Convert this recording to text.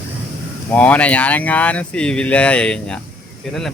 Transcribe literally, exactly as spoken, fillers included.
മോനെ, ഞാനെങ്ങാനും സിവിലായി കഴിഞ്ഞാ. സിവിലല്ലേ?